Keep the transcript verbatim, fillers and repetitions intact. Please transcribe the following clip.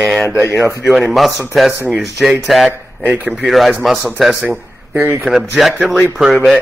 And, uh, you know, if you do any muscle testing, use J TAC, any computerized muscle testing. Here you can objectively prove it.